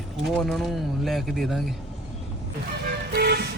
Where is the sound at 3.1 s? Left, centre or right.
Right.